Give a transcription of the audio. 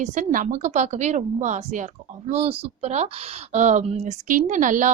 நமக்கு பார்க்கவே ரொம்ப ஆசையாக இருக்கும். அவ்வளோ சூப்பராக ஸ்கின்னு நல்லா.